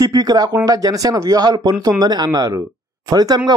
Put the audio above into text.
టీడీపీకి రాకుండా జనసేన వ్యూహాలు పన్నుతుందని అన్నారు. ఫలితంగా